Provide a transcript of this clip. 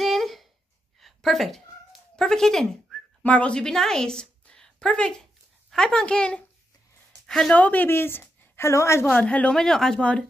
Perfect. Perfect kitten. Marbles, you be nice. Perfect. Hi, Pumpkin. Hello, babies. Hello, Oswald. Hello, my little Oswald.